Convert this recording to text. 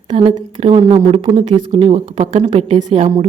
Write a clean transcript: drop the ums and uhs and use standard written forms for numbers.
తన దగ్గర ఉన్న ముడుపును తీసుకుని ఒక పక్కన పెట్టేసి ఆ ముడుపు.